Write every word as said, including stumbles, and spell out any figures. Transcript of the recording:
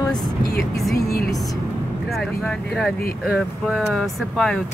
И извинились. Гравий, Сказали. Гравий э, посыпают.